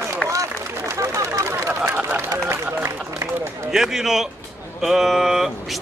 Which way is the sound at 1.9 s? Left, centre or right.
Right.